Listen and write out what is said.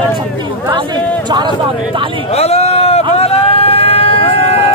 36, 4000, 40।